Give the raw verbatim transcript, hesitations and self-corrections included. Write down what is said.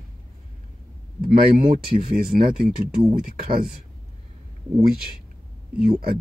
My motive has nothing to do with cars which you are.